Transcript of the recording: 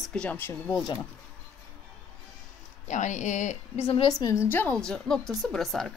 Sıkacağım şimdi bolcana. Yani bizim resmimizin can alıcı noktası burası arkadaşlar.